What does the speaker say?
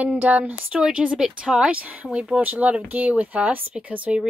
And storage is a bit tight. We brought a lot of gear with us because we